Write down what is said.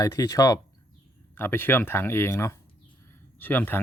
ที่ชอบ เอาไปเชื่อมถังเองเนาะ เชื่อมถัง